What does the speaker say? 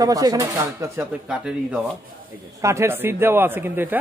পাশাপাশি এখানে আরেকটা আছে আপনার কাঠেরই দেওয়া, কাঠের সিট দেওয়া আছে কিন্তু এটা।